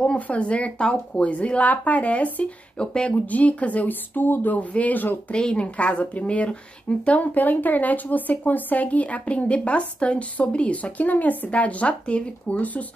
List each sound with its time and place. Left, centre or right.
0.0 s speech: left
2.8 s speech: centre
3.3 s speech: left
5.3 s speech: centre